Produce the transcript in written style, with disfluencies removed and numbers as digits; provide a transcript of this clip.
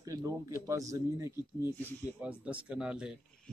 पे लोगों के पास ज़मीनें कितनी है, किसी के पास 10 कनाल है।